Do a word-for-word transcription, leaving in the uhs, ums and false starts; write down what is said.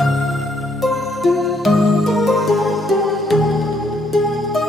(no speech)